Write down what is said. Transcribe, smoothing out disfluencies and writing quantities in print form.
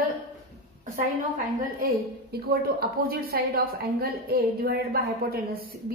Sine of angle A equal to opposite side of angle A divided by hypotenuse.